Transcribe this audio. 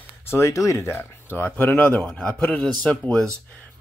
So they deleted that. So I put another one. I put it as simple as